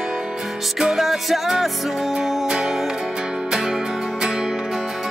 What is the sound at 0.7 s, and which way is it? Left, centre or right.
Music, centre.